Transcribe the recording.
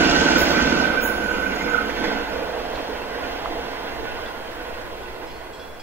(no speech)